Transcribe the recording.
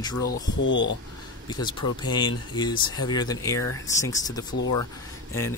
Drill a hole because propane is heavier than air, sinks to the floor, and